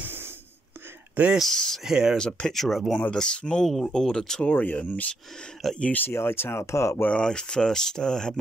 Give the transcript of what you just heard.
This here is a picture of one of the small auditoriums at UCI Tower Park, where I first had